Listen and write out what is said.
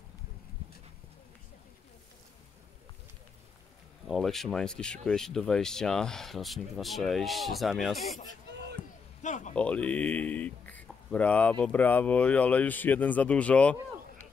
Olek Szymański szykuje się do wejścia. Rocznik 2-6 zamiast Olik. Brawo, brawo, ale już jeden za dużo.